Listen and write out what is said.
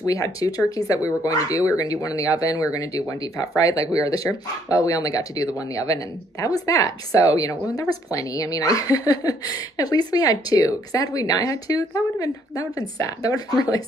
We had two turkeys that we were going to do. We were going to do one in the oven. We were going to do one deep fat fried like we are this year. Well, we only got to do the one in the oven, and that was that. So, you know, well, there was plenty. I mean, at least we had two, because had we not had two, that would have been sad. That would have been really